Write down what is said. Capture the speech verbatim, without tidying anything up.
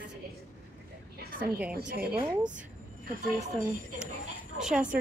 Some game tables. Could do some chess or